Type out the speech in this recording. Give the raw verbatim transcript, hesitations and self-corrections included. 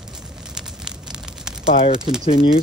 Fire continues.